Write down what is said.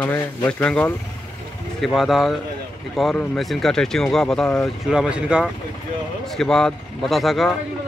है वेस्ट बंगाल। इसके बाद एक और मशीन का टेस्टिंग होगा, बता चूड़ा मशीन का। इसके बाद बतासा का।